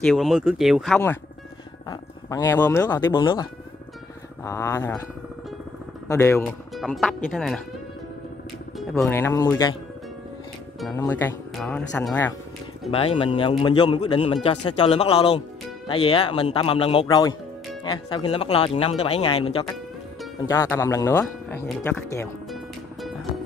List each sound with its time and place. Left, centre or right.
0.0 s speech: centre
4.5 s speech: centre
6.0 s speech: centre
6.7 s speech: centre
8.9 s speech: centre
10.9 s speech: centre
12.9 s speech: left